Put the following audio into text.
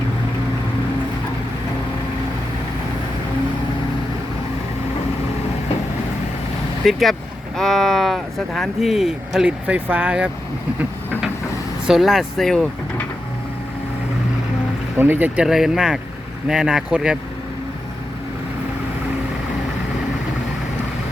ติดกับ สถานที่ผลิตไฟฟ้าครับ โซลาร์เซลล์ ตรงนี้จะเจริญมากในอนาคตครับ